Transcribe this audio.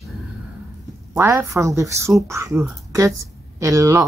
While from the soup you get a lot.